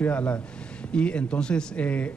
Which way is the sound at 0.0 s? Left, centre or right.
Centre.